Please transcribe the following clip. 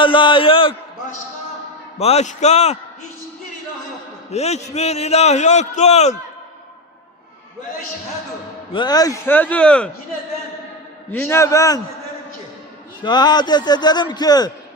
Layık başka başka hiçbir ilah yoktur. Hiçbir ilah yoktur. Ve eşhedü Ve eşhedü yine ben yine ben ederim ki şehadet ederim ki.